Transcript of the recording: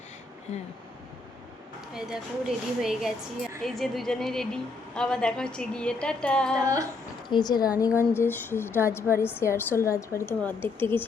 হ্যাঁ, এই দেখো রেডি হয়ে গেছি, এই যে দুজনে রেডি। আবার দেখা হচ্ছে গিয়ে, টাটা। এই যে রানীগঞ্জের রাজবাড়ি, শেয়ারসোল রাজবাড়িতে রথ দেখতে গেছি।